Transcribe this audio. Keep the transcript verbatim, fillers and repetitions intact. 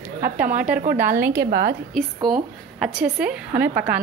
अब टमाटर को डालने के बाद इसको अच्छे से हमें पकाना।